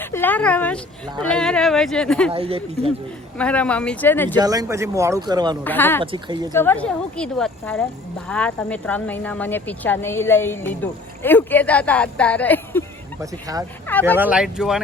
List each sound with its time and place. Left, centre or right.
0.0 s speech: centre
2.3 s speech: centre
3.3 s speech: centre
4.4 s speech: centre
5.6 s speech: centre
6.0 s speech: centre
6.5 s speech: centre
14.2 s speech: centre